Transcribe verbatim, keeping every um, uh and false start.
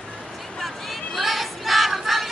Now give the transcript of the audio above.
지금까지 고생하셨습니다. 감사합니다.